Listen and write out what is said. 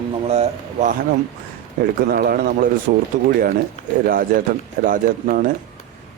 നമ്മളെ വാഹനം എടുക്കുന്ന ആളാണ്, നമ്മളൊരു സുഹൃത്തു കൂടിയാണ് രാജേട്ടൻ. രാജേട്ടനാണ്.